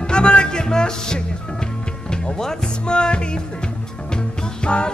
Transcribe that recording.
I'm gonna get my share of what's mine.